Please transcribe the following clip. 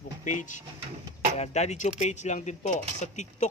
Page. Ayan, Daddy Joe page lang din po. Sa TikTok.